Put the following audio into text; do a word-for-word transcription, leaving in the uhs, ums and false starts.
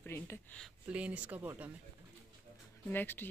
Print है, plane इसका bottom है। नेक्स्ट।